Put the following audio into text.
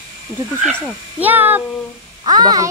You do this yourself. Yep.